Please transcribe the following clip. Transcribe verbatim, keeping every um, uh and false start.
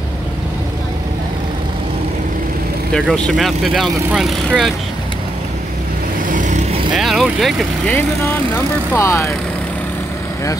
There goes Samantha down the front stretch. And oh, Jacob's gaining on number five. Yeah,